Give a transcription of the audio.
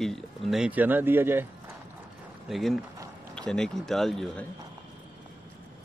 नहीं चना दिया जाए, लेकिन चने की दाल जो है।